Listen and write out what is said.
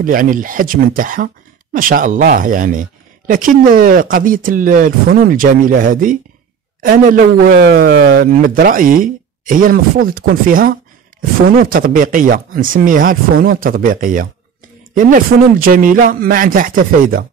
يعني الحجم نتاعها ما شاء الله يعني. لكن قضية الفنون الجميلة هذه، أنا لو نمد رأيي، هي المفروض تكون فيها فنون تطبيقية، نسميها الفنون التطبيقية، لأن الفنون الجميلة ما عندها حتى فايدة.